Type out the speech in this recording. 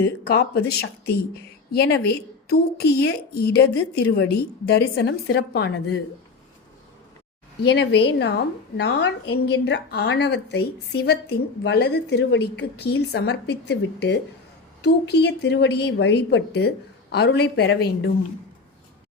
காப்பது சக்தி. எனவே தூக்கிய இடது திருவடி தரிசனம் சிறப்பானது. எனவே நாம் நான் என்கின்ற ஆணவத்தை சிவத்தின் வலது திருவடிக்கு கீழ் சமர்ப்பித்து விட்டு தூக்கிய திருவடியை வழிபட்டு அருளை பெற வேண்டும்.